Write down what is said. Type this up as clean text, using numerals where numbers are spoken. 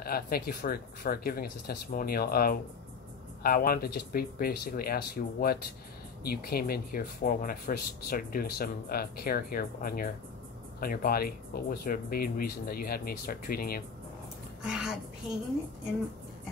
Thank you for giving us this testimonial. I wanted to just basically ask you what you came in here for when I first started doing some care here on your body. What was the main reason that you had me start treating you? I had pain in